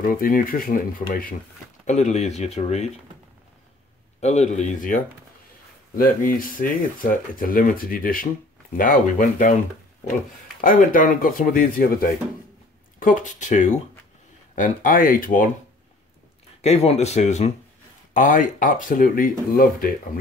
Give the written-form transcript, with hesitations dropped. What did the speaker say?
Wrote the nutritional information. A little easier to read. A little easier. Let me see. It's a limited edition. Now we went down, well, I went down and got some of these the other day. Cooked two, and I ate one, gave one to Susan. I absolutely loved it. I'm